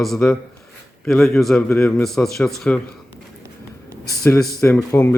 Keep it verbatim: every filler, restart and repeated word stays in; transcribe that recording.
Ərazidə belə gözəl bir evimiz satışa çıxıb. İstilik sistemi kombi.